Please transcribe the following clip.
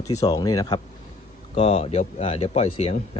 ที่ 2 นี่นะครับ ก็เดี๋ยวปล่อยเสียง